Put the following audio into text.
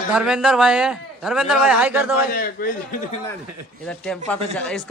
धर्मेंद्र भाई है, धर्मेंद्र भाई हाय कर दो भाई। इधर टेम्पा तो इसको।